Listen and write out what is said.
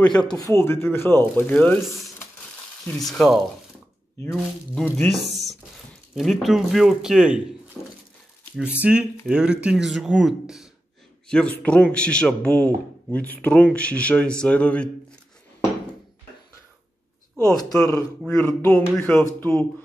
We have to fold it in half, guys. Here is how you do this, and it will be okay. You see, everything's good. You have strong shisha bowl with strong shisha inside of it. After we're done, we have to